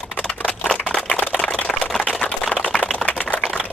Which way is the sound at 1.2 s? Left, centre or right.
Left.